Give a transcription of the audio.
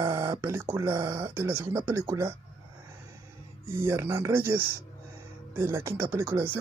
La película, de la segunda película, y Hernán Reyes de la quinta película.